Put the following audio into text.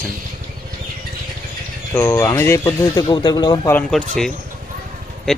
তো আমি যে পদ্ধতিতে কবুতরগুলো এখন পালন করছি,